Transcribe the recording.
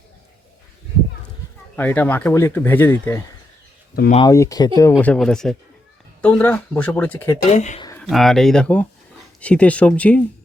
আর এটা মাকে বলি একটু ভেজে দিতে, তো মা ওই খেতেও বসে পড়েছে। তো বন্ধুরা বসে পড়েছে খেতে। আর এই দেখো শীতের সবজি।